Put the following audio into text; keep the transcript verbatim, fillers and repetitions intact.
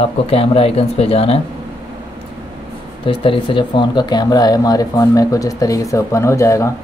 आपको camera icons पे जाना है। तो इस तरीके से जो फ़ोन का कैमरा है हमारे फ़ोन में कुछ इस तरीके से ओपन हो जाएगा।